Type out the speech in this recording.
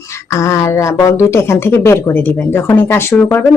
আর বল দুইটা এখান থেকে বের করে দিবেন। যখন এই কাজ শুরু করবেন।